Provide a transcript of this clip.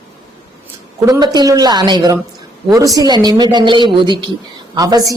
குடும்பத்தில் உள்ள அனைவரும் ஒரு சில நிமிடங்களை ஒதுக்கி அவசியம்.